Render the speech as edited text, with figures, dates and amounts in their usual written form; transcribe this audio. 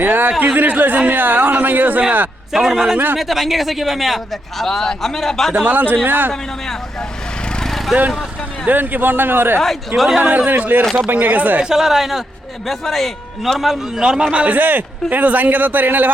মিয়া, কি জিনিস লইছেন মিয়া? এখন ভেঙে গেছে মিয়া। খবর মারেন মিয়া। মেতে ভাঙ্গে গেছে কি ভাই মিয়া? আমরা এটা মাল আনছেন মিয়া? দেন দেন, কি বন্ডামি হরে, কি বন্ডামি জিনিস লইরে সব ভেঙে গেছে। শালারা এনা বেসমারাই নর্মাল নর্মাল মাল। এই যে এই তো জাঙ্গা তার এনালে।